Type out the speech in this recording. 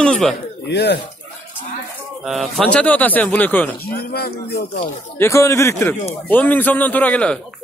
Иә. Канча деп атасыз эми бул экөөнү? 20 000 деп атабыз. Экөөнү бириктирип 10 000 сомдон туура келеби?